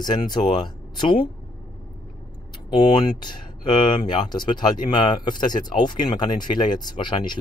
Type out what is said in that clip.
Sensor zu. Und ja, das wird halt immer öfters jetzt aufgehen. Man kann den Fehler jetzt wahrscheinlich